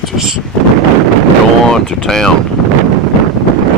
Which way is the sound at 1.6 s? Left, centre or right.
Centre.